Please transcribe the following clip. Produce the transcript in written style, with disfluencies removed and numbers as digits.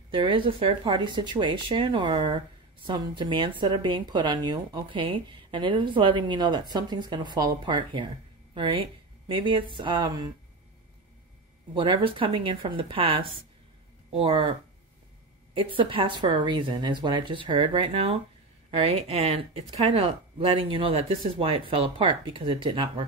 There is a third party situation or some demands that are being put on you, okay? And it is letting me know that something's going to fall apart here, all right? Maybe it's whatever's coming in from the past, or it's the past for a reason is what I just heard right now, all right? And it's kind of letting you know that this is why it fell apart, because it did not work.